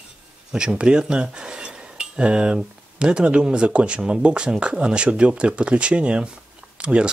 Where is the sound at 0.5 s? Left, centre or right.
Centre.